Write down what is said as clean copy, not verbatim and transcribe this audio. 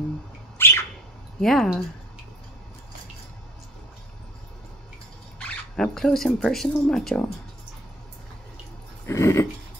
Yeah. Up close and personal, macho.